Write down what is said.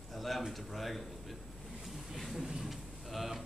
Allow me to brag a little bit.